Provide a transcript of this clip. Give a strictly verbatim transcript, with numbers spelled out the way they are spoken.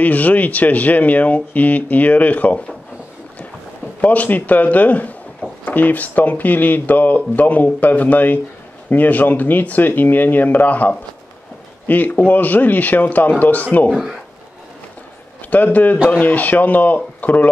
Obejrzyjcie ziemię i Jerycho. Poszli tedy i wstąpili do domu pewnej nierządnicy imieniem Rahab i ułożyli się tam do snu. Wtedy doniesiono królowi.